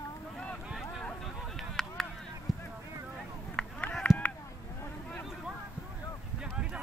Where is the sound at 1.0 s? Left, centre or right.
Centre.